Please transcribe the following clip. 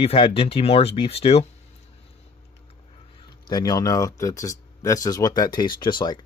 You've had Dinty Moore's beef stew, then you'll know that this is what that tastes just like.